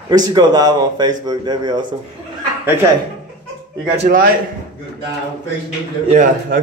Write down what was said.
We should go live on Facebook. That'd be awesome. Okay. You got your light? Go die on Facebook. Yeah.